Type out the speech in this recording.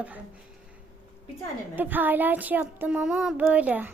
Bir tane mi? Bir palyaço yaptım ama böyle.